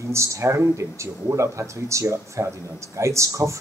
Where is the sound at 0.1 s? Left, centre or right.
Right.